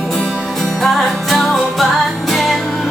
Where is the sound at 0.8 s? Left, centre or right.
Centre.